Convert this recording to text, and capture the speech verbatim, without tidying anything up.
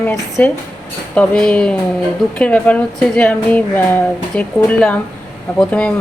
এসছে। তবে দুঃখের ব্যাপার হচ্ছে যে আমি যে করলাম প্রথমে।